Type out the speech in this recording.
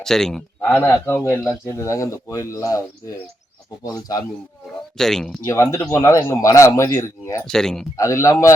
சரிங்க. நானும் அக்காவங்க எல்லாம் சேர்ந்து தாங்க இந்த கோயிலெல்லாம் வந்து அப்பப்போ வந்து சாமி கும்பிட்டு போறோம். சரிங்க. இங்க வந்துட்டு போனாலும் எங்களுக்கு மன அமைதி இருக்குங்க. சரிங்க. அது இல்லாம.